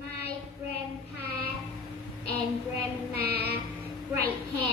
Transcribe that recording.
My grandpa and grandma great house.